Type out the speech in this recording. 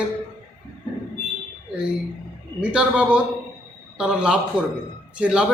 এই মিটার বাবদ তারা লাভ করবে, সেই লাভের।